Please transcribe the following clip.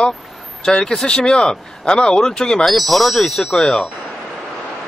자, 이렇게 쓰시면 아마 오른쪽이 많이 벌어져 있을 거예요.